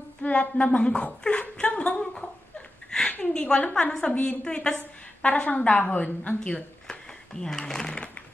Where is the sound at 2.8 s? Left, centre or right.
Centre.